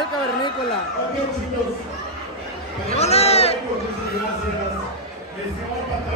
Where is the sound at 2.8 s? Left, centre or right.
Left.